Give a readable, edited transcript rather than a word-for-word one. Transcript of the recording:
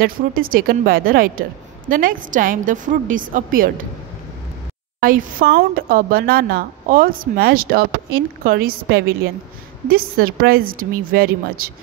That fruit is taken by the writer. The next time the fruit disappeared. I found a banana all smashed up in Curry's pavilion. This surprised me very much.